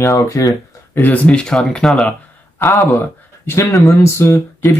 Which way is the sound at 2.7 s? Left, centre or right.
Left.